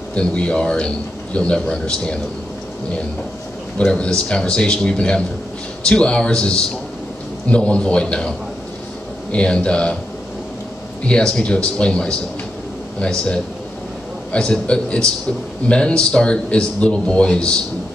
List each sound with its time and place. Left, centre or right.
0.1 s a man's voice: centre
3.7 s a man's voice: centre
11.1 s a man's voice: centre